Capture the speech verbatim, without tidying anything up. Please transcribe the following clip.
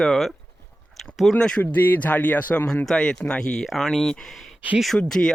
पूर्ण शुद्धी झाली असं म्हणता येत नाही आणि ही शुद्धी.